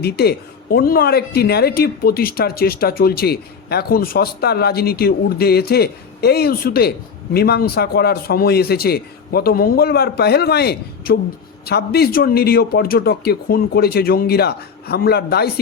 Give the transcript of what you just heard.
দিতে অন্য আরেকটি ন্যারেটিভ প্রতিষ্ঠার চেষ্টা চলছে। এখন সস্তার রাজনীতির ঊর্ধ্বে এসে এই ইস্যুতে মীমাংসা করার সময় এসেছে। গত মঙ্গলবার পহেলগাঁয়ে 26 জন নিরীহ পর্যটককে খুন করেছে জঙ্গিরা। হামলার দায়।